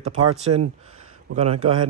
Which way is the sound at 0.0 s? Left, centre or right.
Right.